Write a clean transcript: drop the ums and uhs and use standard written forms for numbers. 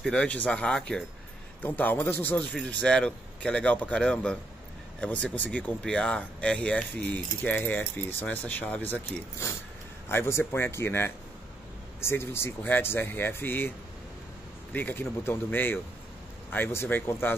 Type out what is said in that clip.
Aspirantes a hacker. Então tá, uma das funções do Friedrich Zero, que é legal pra caramba, é você conseguir copiar RFI. O que que é RFI? São essas chaves aqui. Aí você põe aqui, né? 125 Hz RFI. Clica aqui no botão do meio. Aí você vai contar.